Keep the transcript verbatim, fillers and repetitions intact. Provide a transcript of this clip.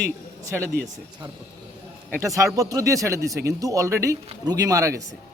ছেড়ে দিয়েছে, একটা ছাড়পত্র দিয়ে ছেড়ে দিয়েছে, কিন্তু অলরেডি রুগী মারা গেছে।